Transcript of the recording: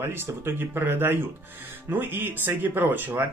Виста в итоге продают. Ну и, среди прочего,